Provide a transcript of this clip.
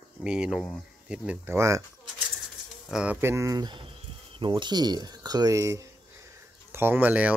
มีนมนิดหนึ่งแต่ว่า เป็น หนูที่เคย ท้องมาแล้ว